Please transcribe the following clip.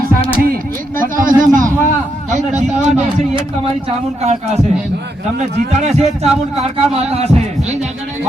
નહીં, પણ તમને જીતવા દે છે એ જ તમારી ચામુંડ કાળકા છે. તમને જીતાડે છે એ જ ચામુંડ કાળકા માતા છે.